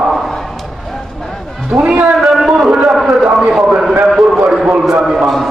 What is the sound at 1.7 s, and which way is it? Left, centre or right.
Speech, centre.